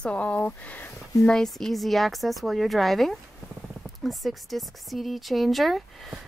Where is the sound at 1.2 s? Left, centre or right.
Centre.